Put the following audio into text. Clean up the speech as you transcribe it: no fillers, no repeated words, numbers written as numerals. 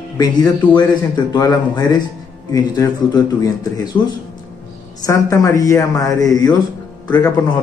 Bendita tú eres entre todas las mujeres y bendito es el fruto de tu vientre, Jesús. Santa María, Madre de Dios, ruega por nosotros.